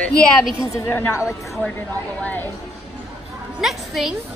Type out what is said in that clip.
Yeah, because they're not like colored in all the way. Next thing.